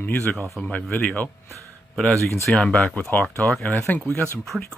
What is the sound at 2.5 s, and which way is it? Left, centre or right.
Speech, centre.